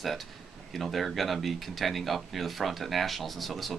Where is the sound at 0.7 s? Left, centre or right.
Centre.